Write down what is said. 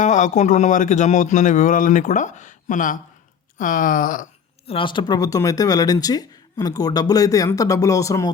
అకౌంట్లో ఉన్న వారికి జమ అవుతుందనే వివరాలన్నీ కూడా మన రాష్ట్ర ప్రభుత్వం అయితే వెల్లడించి మనకు డబ్బులు అయితే ఎంత డబ్బులు అవసరం.